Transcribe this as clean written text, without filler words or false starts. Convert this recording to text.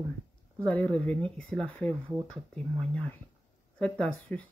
Vous allez revenir ici là faire votre témoignage. Cette astuce.